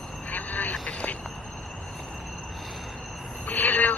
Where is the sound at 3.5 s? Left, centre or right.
Left.